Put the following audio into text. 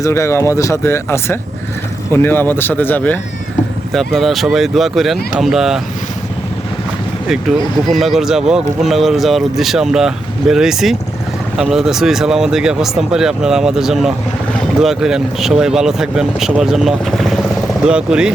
কাকা আমাদের সাথে আছে, উনিও আমাদের সাথে যাবে। তো আপনারা সবাই দোয়া করেন, আমরা একটু গোপননগর যাব। গোপননগর যাওয়ার উদ্দেশ্যে আমরা বের হয়েছি। আমরা যাতে সুই সালামতে গিয়ে পৌঁছতাম পারি, আপনারা আমাদের জন্য দোয়া করেন। সবাই ভালো থাকবেন, সবার জন্য দোয়া করি।